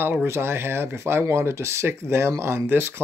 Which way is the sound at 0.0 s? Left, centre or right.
Right.